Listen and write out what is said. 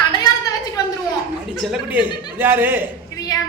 அடையாளத்தை வச்சுட்டு வந்துருவோம். அடி செல்லக்குட்டி, இது யாரு? இது என்.